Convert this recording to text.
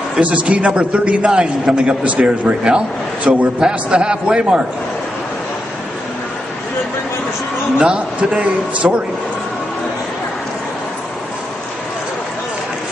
This is key number 39 coming up the stairs right now. So we're past the halfway mark. Not today, sorry.